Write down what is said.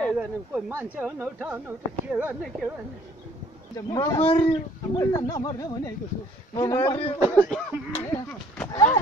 के गर्ने, कोही मान्छे अनौठा अनौठा, के गर्ने के गर्ने। म मर्यो। मैले त नमर्ने भनेको छु। म मर्यो।